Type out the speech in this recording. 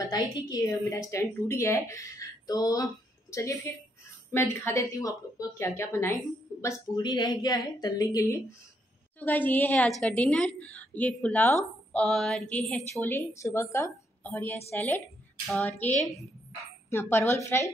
बताई थी कि मेरा स्टैंड टूट गया है, तो चलिए फिर मैं दिखा देती हूँ आप लोग को क्या क्या बनाई हूँ। बस पूरी रह गया है तलने के लिए। तो गाइस ये है आज का डिनर, ये पुलाव और ये है छोले सुबह का, और ये है सैलेड और ये परवल फ्राई।